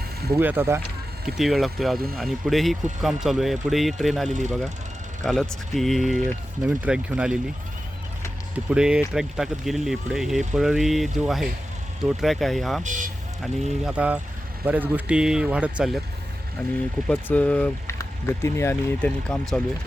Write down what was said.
बघूयात आता किती वेळ लागतोय अजून. आणि पुढेही खूप काम चालू आहे. पुढेही ट्रेन आलेली आहे बघा कालच, की नवीन ट्रॅक घेऊन आलेली. ती पुढे ट्रॅक टाकत गेलेली आहे पुढे. हे परळी जो आहे तो ट्रॅक आहे हा. आणि आता बऱ्याच गोष्टी वाढत चालल्यात आणि खूपच गतीने आणि त्यांनी काम चालू आहे.